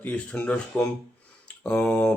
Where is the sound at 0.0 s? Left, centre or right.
Centre.